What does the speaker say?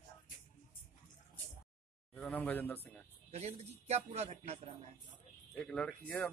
मेरा नाम गजेंद्र सिंह है। गजेंद्र जी, क्या पूरा घटनाक्रम है? एक लड़की है।